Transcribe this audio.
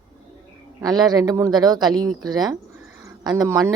நல்லா 2-3 தடவை கழுவிக்கிறேன். அந்த மண்.